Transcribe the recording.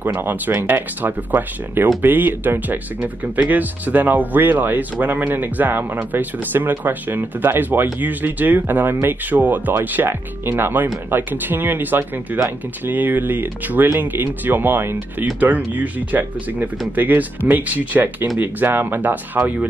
When answering X type of question. It'll be don't check significant figures. So then I'll realize when I'm in an exam and I'm faced with a similar question that that is what I usually do, and then I make sure that I check in that moment. Like continually cycling through that and continually drilling into your mind that you don't usually check for significant figures makes you check in the exam, and that's how you